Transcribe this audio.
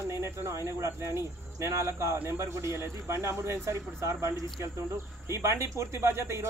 నేను ఎట్లనో ఆయన కూడా అట్లే అని నేను వాళ్ళకి ఆ నెంబర్ కూడా ఇవ్వలేదు. ఈ బండి అమ్ముడు పోయింది సార్. ఇప్పుడు సార్ బండి తీసుకెళ్తుండు. ఈ బండి పూర్తి బాధ్యత.